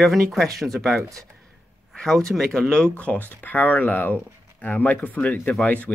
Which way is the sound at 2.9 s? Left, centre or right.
Left.